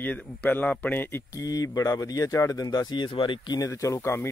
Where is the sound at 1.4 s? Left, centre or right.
Left.